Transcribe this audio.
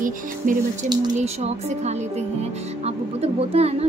मेरे बच्चे मूली शौक से खा लेते हैं। आपको मतलब होता है ना।